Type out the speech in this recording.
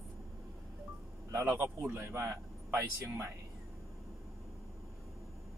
แล้วเราก็พูดเลยว่าไปเชียงใหม่